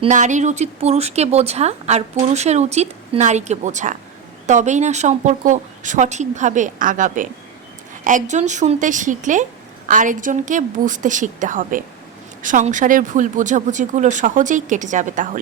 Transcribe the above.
নারীর উচিত পুরুষকে বোঝা আর পুরুষের উচিত নারীকে বোঝা, তবেই না সম্পর্ক সঠিকভাবে আগাবে। একজন শুনতে শিখলে আরেকজনকে বুঝতে শিখতে হবে। সংসারের ভুল বোঝাবুঝিগুলো সহজেই কেটে যাবে তাহলে।